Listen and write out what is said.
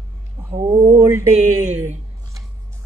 Whole day.